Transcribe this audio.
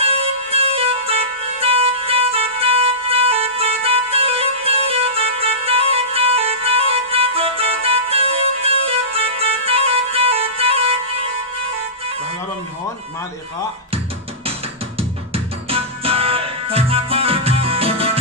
رح نلعبها من هون مع الايقاع.